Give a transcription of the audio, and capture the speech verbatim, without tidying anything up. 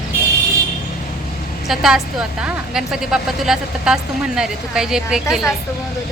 तथास्तु. आता गणपती बाप्पा तुला असं तथास्तु म्हणणार आहे, तू काय जे प्रे केलंय. तसाच.